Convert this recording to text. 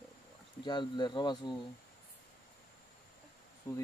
Ya le roba su.